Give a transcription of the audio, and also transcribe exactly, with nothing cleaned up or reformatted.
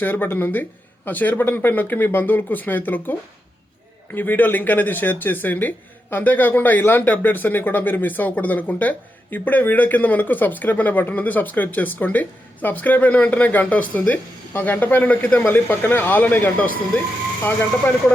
Share button ఉంది. ఆ share button పై నొక్కి మీ బంధువులకు, స్నేహితులకు ఈ వీడియో లింక్ అనేది షేర్ చేసేయండి. అంతేకాకుండా ఇలాంటి అప్డేట్స్ అన్ని కూడా మీరు మిస్ అవ్వకూడదు అనుకుంటే ఇప్పుడే వీడియో కింద మనకు సబ్స్క్రైబ్ అనే బటన్ ఉంది, సబ్స్క్రైబ్ చేసుకోండి. సబ్స్క్రైబ్ అయిన వెంటనే గంట వస్తుంది. ఆ గంట పైన నొక్కితే మళ్ళీ పక్కనే ఆల్ అనే గంట వస్తుంది. ఆ గంట పైన కూడా.